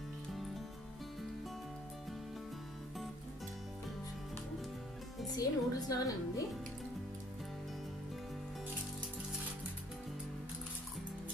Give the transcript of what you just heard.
Same noodles లాగానే ఉంది.